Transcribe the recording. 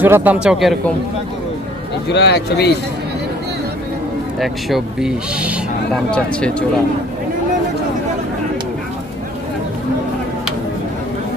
জোড়ার দাম চাও কিরকম? এই জোড়া 120। 120 দাম চাচ্ছে জোড়া।